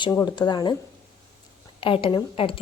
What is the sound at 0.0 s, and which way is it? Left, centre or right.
Speech, centre.